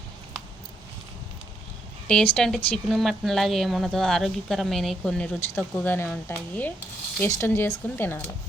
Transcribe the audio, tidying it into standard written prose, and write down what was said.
Taste అంటే chicken mutton లాగా ఏముండదు, ఆరోగ్యకరమైనవి, కొన్ని రుచి తక్కువగానే ఉంటాయి. ఇష్టం చేసుకుని తినాలి.